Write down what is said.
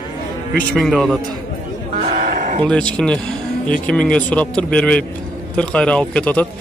3000 деп атат. Бул эчкини 2000ге сураптыр, бербейптир, кайра алып кетип атат.